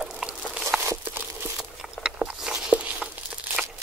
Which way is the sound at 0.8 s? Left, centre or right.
Right.